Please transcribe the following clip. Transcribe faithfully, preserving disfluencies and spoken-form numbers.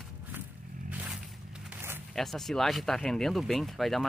Essa silagem tá rendendo bem, vai dar uma